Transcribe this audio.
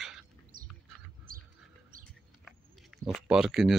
Но в парке не